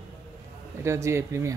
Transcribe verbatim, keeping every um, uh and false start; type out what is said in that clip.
এটা GI premium.